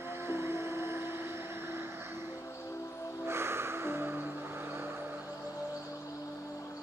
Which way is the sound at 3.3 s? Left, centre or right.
Right.